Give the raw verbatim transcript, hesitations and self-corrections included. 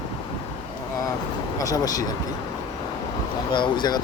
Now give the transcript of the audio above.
পাশাপাশি আর কি। আমরা ওই জায়গা।